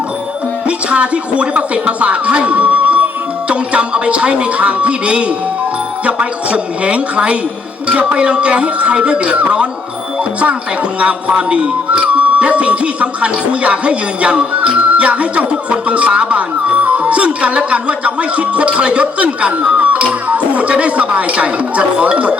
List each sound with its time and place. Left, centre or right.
0.9 s speech: right
11.0 s speech: right
14.6 s music: right
15.7 s speech: right